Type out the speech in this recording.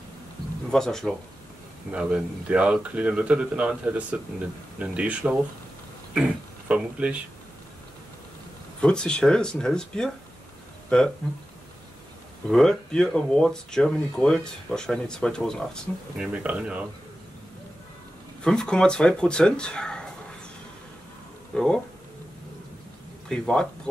Ein Wasserschlauch. Na, wenn der kleine Lütte das in der Hand hätte, ist das ein D-Schlauch. Vermutlich. Würzig hell, ist ein helles Bier. World Beer Awards Germany Gold, wahrscheinlich 2018. Nehme ich an, ja. 5,2%. Ja. Privatbrauerei.